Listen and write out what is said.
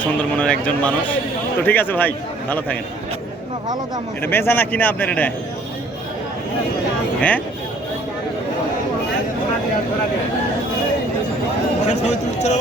সুন্দর মনের একজন মানুষ। তো ঠিক আছে ভাই, ভালো থাকেন। এটা বেচা না কিনা আপনার এটা? হ্যাঁ।